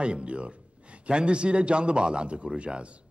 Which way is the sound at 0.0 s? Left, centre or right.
Right.